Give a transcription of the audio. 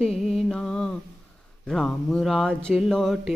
सेना। राम राज लौट।